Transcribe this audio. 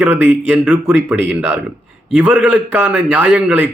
என்று குறிப்பிடுகின்றார்கள். இவர்களுக்கான நியாயங்களை.